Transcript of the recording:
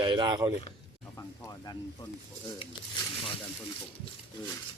ใจด่าเขานี่ เอาฝั่งท่อดันต้นเออฝั่งท่อดันต้นกกเออ